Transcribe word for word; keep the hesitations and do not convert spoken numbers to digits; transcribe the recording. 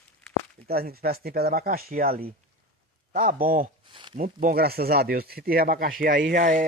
Ele tá dizendo que parece que tem pé de abacaxi ali. Tá bom. Muito bom, graças a Deus. Se tiver abacaxi aí já é.